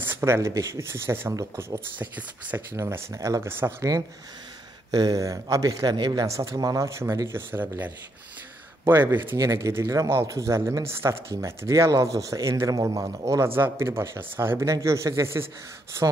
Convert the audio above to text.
055 389 38 08 nömrəsinə əlaqə saxlayın. Obyektlərin, evlərin satılmağına köməklik göstərə bilərik. Bu obyektin yenə qeyd edirəm, 650 min start qiyməti. Real alıcı olsa endirim olmağına olacaq. Birbaşa sahibi ilə görüşəcəksiniz. Son.